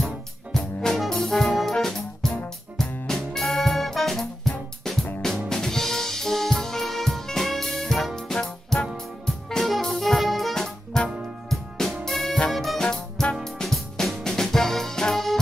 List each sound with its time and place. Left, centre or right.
0.0 s music: centre
0.9 s brass instrument: centre
2.8 s music: centre